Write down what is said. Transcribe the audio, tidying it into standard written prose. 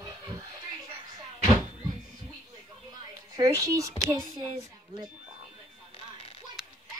Hershey's Kisses lip balm.